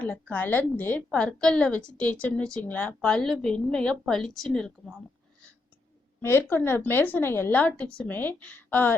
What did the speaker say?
கலந்து பற்களில் வச்சு தேய்ச்சோம்னு வச்சுங்களேன், பல்லு வெண்மையாக பளிச்சுன்னு இருக்குமாமா. மேற்சொன்ன எல்லா டிப்ஸுமே.